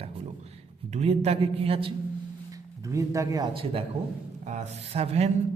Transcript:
হলো। দুইয়ের দাগে কি আছে? দুইয়ের দাগে আছে দেখো 7।